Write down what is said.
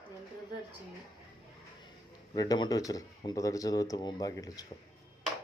ரெண்டரை தான் அடிச்சிங்க. ரெட்டை மட்டும் வச்சிரு. ஒன்றை அடிச்சதை வச்சு உன் பாக்கெட்டில் வச்சுக்கோ.